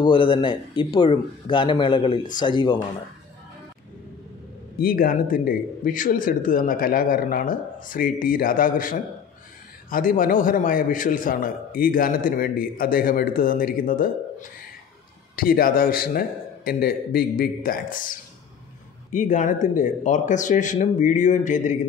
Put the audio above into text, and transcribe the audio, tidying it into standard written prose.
അതുപോലെ തന്നെ ഇപ്പോഴും ഗാനമേളകളിൽ സജീവമാണ്. ഈ ഗാനത്തിന്റെ വിഷ്വൽസ് എടുത്തു തന്ന കലാകാരനാണ് ശ്രീ ടി രാധാകൃഷ്ണൻ. അതിമനോഹരമായ വിഷ്വൽസാണ് ഈ ഗാനത്തിന് വേണ്ടി അദ്ദേഹം എടുത്തു തന്നിരിക്കുന്നത്. ടി രാധാകൃഷ്ണന് എന്റെ big big thanks. ഈ ഗാനത്തിന്റെ ഓർക്കസ്ട്രേഷനും വീഡിയോയും ചെയ്തിരിക്കുന്നത്.